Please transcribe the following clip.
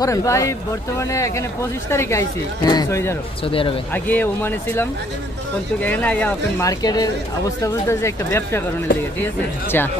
ভাই বর্তমানে এখানে 25 তারিখে আইছি সৌদি আরব। সৌদি আরবে। আগে ওমানে ছিলাম, কিন্তু এখানে আইয়া এখন মার্কেটের অবস্থা বুঝতেছি একটা ব্যবসা করানোর লেগে, ঠিক আছে? আচ্ছা।